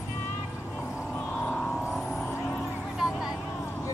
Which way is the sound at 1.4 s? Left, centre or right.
Centre.